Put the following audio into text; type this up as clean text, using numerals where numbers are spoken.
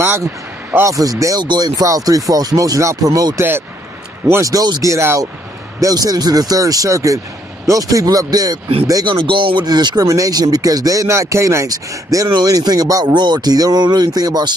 My office, they'll go ahead and file 3 false motions. I'll promote that. Once those get out, they'll send them to the Third Circuit. Those people up there, they're going to go on with the discrimination because they're not Cainites. They don't know anything about royalty. They don't know anything about